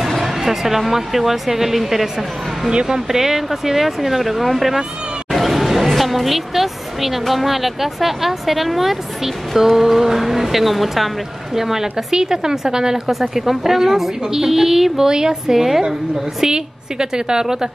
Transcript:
Pero se las muestro igual si a alguien le interesa. Yo compré en Casidea, así que no creo que compre más. Estamos listos y nos vamos a la casa a hacer almuercito. Tengo mucha hambre. Llegamos a la casita, estamos sacando las cosas que compramos y voy a hacer... Sí, sí, caché que estaba rota.